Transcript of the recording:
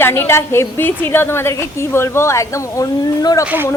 জার্নিটা হেভি ছিল, তোমাদেরকে কি বলবো, একদম অন্যরকম।